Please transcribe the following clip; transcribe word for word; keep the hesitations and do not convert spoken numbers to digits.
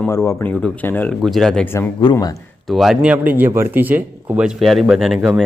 તમારું આપણી YouTube channel Gujarat exam ગુરુમાં. તો આજની આપણી જે ભરતી છે, ખૂબ જ પ્યારી, બધાને ગમે.